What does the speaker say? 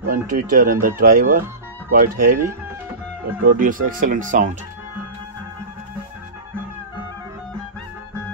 One tweeter and the driver, quite heavy, but produce excellent sound.